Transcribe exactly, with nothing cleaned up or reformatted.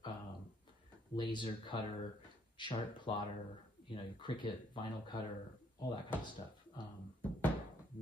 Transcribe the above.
um, laser cutter, chart plotter, you know, your Cricut, vinyl cutter, all that kind of stuff. Um,